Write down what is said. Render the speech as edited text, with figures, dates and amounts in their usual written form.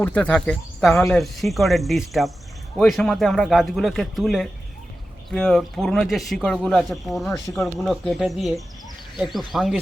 উঠতে থাকে তাহলে শিকড়ের ডিস্টার্ব। ওই সময়তে আমরা গাছগুলোকে তুলে পুরনো যে শিকড়গুলো আছে পুরনো শিকড়গুলো কেটে দিয়ে একটু।